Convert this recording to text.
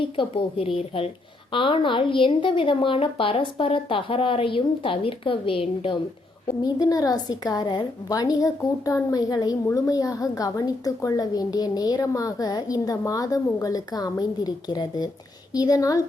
போகிறீர்கள். ஆனால் எந்த விதமான பரஸ்பர தகராறையும் தவிர்க்க வேண்டும். மிதுன ராசிக்காரர் வணிக கூட்டாண்மைகளை முழுமையாக கவனித்து கொள்ள வேண்டிய நேரமாக இந்த மாதம் உங்களுக்கு அமைந்திருக்கிறது. இதனால்